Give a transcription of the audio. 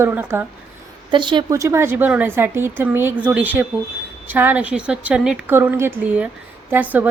करू नका. तर शेपूची भाजी बनवण्यासाठी इथं मी एक जोडी शेपू छान अशी स्वच्छ नीट करून घेतली आहे. त्यासोबत.